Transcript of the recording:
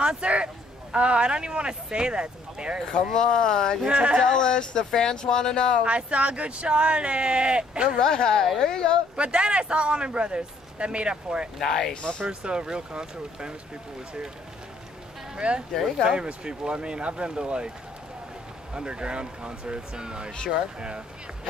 Concert? Oh, I don't even want to say that. It's embarrassing. Come on, you can tell us. The fans want to know. I saw Good Charlotte. All right, there you go. But then I saw Allman Brothers. That made up for it. Nice. My first real concert with famous people was here. Really? There you go. Famous people. I mean, I've been to like underground concerts and like. Sure. Yeah.